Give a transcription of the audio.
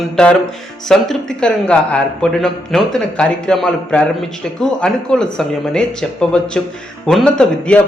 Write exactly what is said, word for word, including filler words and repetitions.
ఉంటారు. సంతృప్తికరంగా ఏర్పడడం, నూతన కార్యక్రమాలు ప్రారంభించుటకు అనుకూల సమయమనే చెప్పవచ్చు. ఉన్నత విద్యా.